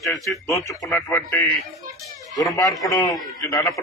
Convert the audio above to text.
చేసి దోచుకున్నటువంటి దుర్మార్గుడు ఈ నల్లపు.